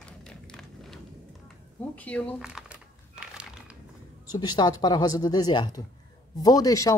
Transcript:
1 quilo substrato para a rosa do deserto. Vou deixar